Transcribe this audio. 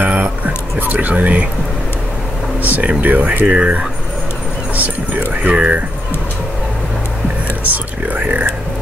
Out if there's any. Same deal here, same deal here, and same deal here.